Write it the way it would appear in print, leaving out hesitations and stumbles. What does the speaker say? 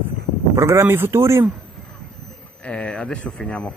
Programmi futuri? Adesso finiamo.